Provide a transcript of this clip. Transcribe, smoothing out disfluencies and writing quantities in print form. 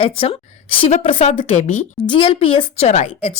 HM Sivaprasad KB, GLPS Cherai.